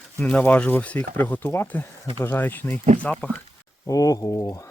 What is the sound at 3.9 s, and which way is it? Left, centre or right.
Speech, left.